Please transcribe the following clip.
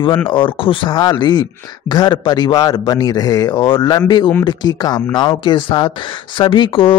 जीवन और खुशहाली घर परिवार बनी रहे और लंबी उम्र की कामनाओं के साथ सभी को।